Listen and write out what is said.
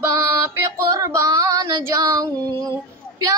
पे कुर्बान जाऊं।